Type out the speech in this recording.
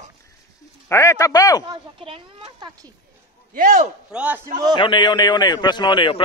Aê, tá bom! Ó, já querendo me matar aqui. E eu? Próximo! É o Ney, é o Ney, é o Ney. O próximo é o Ney.